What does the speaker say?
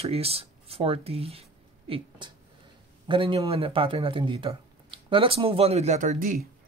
Is 48. Ganun yung pattern natin dito. Now, let's move on with letter D.